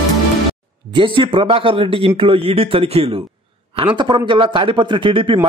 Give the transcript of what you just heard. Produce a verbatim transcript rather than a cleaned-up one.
జేసీ ప్రభాకర్ రెడ్డి ఇంట్లో ఈడీ తనిఖీలు. అనంతపురం జిల్లా తాడిపత్రి టీడీపీ.